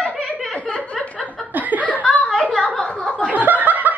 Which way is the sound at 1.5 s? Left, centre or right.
Right.